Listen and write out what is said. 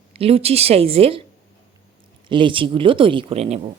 লুচি সাইজের লেচিগুলো তৈরি করে নেব।